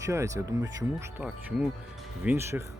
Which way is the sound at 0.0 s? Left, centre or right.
Right.